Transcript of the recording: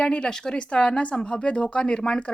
आणि लष्करी स्थळांना संभाव्य धोका निर्माण.